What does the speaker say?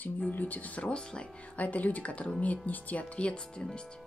Семью люди взрослые, а это люди, которые умеют нести ответственность.